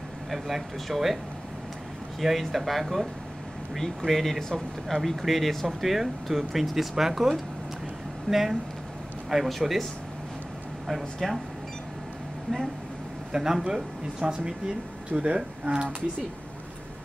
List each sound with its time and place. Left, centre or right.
0.3 s speech: centre
2.1 s speech: centre
11.1 s speech: centre
13.3 s speech: centre